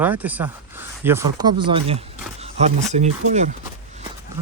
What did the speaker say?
Є фаркоп ззаді, гарний синій колір.